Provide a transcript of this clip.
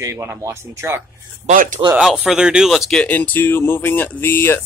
When I'm washing the truck. But without further ado, let's get into moving the